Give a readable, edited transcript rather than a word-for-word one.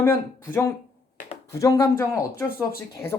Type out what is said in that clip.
그러면 부정 감정은 어쩔 수 없이 계속.